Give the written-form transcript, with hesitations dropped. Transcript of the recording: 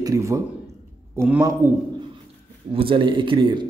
Écrire V, au moment où vous allez écrire.